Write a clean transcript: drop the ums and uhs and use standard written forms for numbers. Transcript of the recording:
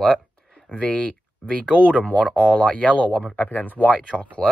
The golden one, or like yellow one, represents white chocolate.